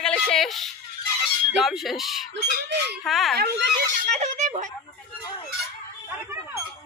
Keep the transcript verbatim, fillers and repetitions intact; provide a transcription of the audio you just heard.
গেলে শেষ, দম শেষ। হ্যাঁ।